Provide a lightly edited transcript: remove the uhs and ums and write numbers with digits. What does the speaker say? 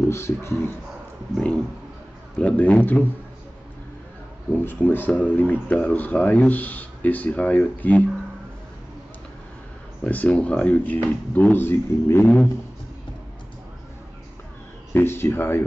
Trouxe aqui bem para dentro. Vamos começar a limitar os raios. Esse raio aqui vai ser um raio de 12,5. Este raio